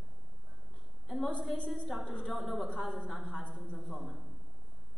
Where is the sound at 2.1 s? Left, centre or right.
Left.